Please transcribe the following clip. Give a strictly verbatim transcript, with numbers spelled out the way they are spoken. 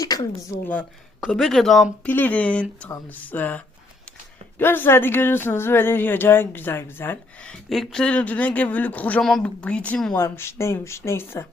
Kankası olan köpek adam Pilerin tanrısı. Görselde görüyorsunuz böyle acayip güzel güzel. Ve düne böyle kocaman bir bıyıtım varmış. Neymiş neyse.